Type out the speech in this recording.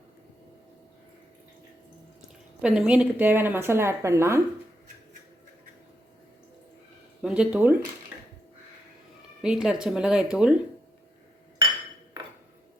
இப்போ இந்த மீனுக்கு தேவையான மசாலா ஆட் பண்ணலாம். மஞ்சத்தூள், வீட்டில் அரைச்ச மிளகாய்த்தூள்,